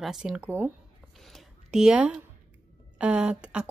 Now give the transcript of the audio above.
Asinku. Dia aku